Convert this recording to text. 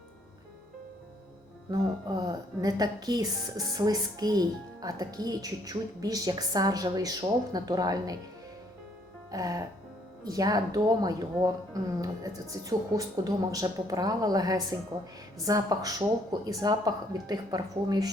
Ну, не такий слизький, а такий чуть-чуть більш як саржевий шовк натуральний. Я дома його, цю хустку дома вже попрала легесенько. Запах шовку і запах від тих парфумів.